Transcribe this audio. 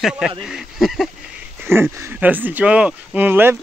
Eu senti um leve.